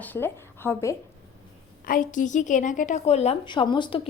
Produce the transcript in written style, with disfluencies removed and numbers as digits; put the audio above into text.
আসলে হবে। আর কি কি কেনাকাটা করলাম সমস্ত।